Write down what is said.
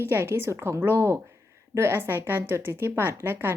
ที่ใหญ่ที่สุดของโลก โดยอาศัยการจดสิทธิบัตรและการ